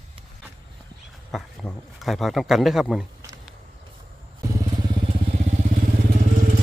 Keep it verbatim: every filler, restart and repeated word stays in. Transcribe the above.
ไปพี่น้องขายผักน้ำกันเด้อครับมื้อนี้